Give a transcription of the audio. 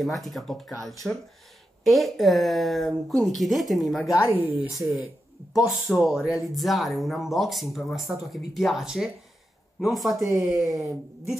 Tematica pop culture e quindi chiedetemi magari se posso realizzare un unboxing per una statua che vi piace. Non fate, dite.